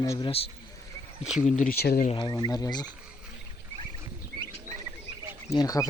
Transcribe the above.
Biraz. 2 gündür içerideler hayvanlar, yazık. Yeni kafe.